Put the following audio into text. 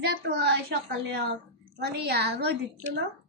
তো সকালে মানে রোদ দিচ্ছ না।